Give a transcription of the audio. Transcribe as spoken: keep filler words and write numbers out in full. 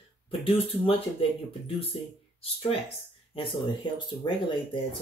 Produce too much of that, you're producing stress. And so it helps to regulate that.